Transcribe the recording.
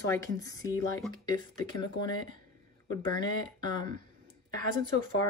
So I can see like if the chemical in it would burn it. It hasn't so far.